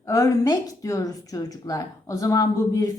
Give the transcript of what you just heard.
Örmek diyoruz çocuklar. O zaman bu bir